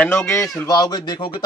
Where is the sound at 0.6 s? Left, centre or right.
Left.